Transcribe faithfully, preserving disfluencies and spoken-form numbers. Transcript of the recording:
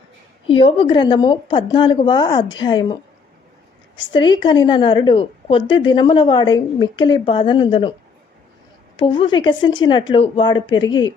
యోబు గ్రంథము పద్నాలుగవ అధ్యాయము. స్త్రీ కనిన నరుడు కొద్ది దినముల వాడై మిక్కిలి బాధనందును. పువ్వు వికసించినట్లు వాడు పెరిగి.